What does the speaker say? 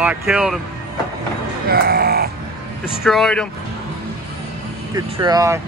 I killed him. Destroyed him. Good try.